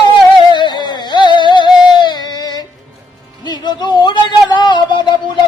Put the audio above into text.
నిన్ను చూడగలా పదముల.